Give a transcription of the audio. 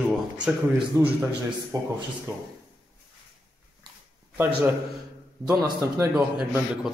Przekrój jest duży, także jest spoko wszystko. Także do następnego, jak będę kładł.